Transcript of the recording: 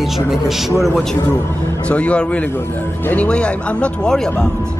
You make sure what you do. So you are really good, Eric. Anyway, I'm not worried about.